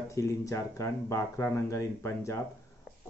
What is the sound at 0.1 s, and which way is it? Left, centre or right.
A man's voice, centre.